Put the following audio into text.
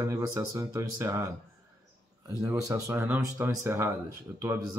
As negociações estão encerradas. As negociações não estão encerradas. Eu estou avisando.